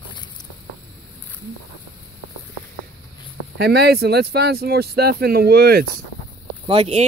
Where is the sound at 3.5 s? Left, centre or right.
Right.